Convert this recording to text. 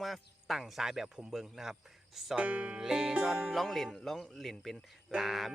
มาตั้งสายแบบผมเบิงนะครับซอนเลซอนลองเล่นเป็นลา